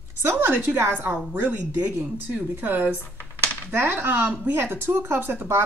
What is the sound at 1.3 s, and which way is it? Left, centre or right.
Speech, right.